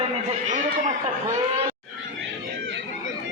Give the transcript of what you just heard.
যে এইরকম একটা গোল।